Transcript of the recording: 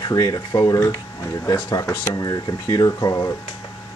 Create a folder on your desktop or somewhere on your computer called